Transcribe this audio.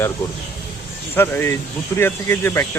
করবে। স্যার, এই বুতুরিয়া থেকে যে ব্যাগটা